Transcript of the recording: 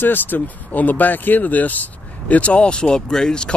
System on the back end of this, it's also upgraded. It's called